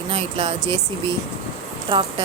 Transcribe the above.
ఇట్లా JCB, tractor.